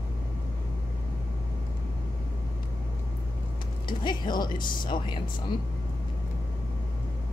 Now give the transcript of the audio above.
Dule Hill is so handsome.